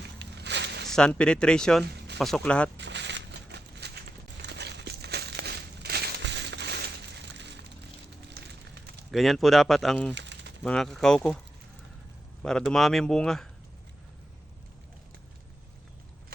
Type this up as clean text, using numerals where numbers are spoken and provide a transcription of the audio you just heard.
Sun penetration, pasok lahat. Ganyan po dapat ang mga kakao ko para dumami ang bunga.